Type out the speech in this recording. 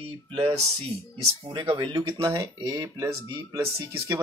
Plus C, इस पूरे का वैल्यू कितना है? A plus B plus C किसके?